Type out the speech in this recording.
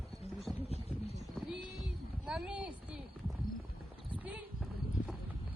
Стій на місці. Стій.